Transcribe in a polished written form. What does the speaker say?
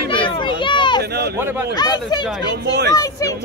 Every year. What about the Palestine? You're moist.